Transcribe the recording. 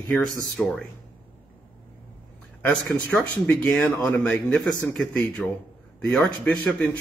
Here's the story. As construction began on a magnificent cathedral, the archbishop in